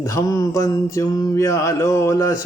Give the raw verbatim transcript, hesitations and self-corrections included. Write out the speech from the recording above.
തഞ്ചും വ്യാലോല.